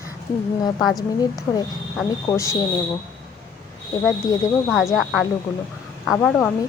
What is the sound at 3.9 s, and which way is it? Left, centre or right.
Speech, centre.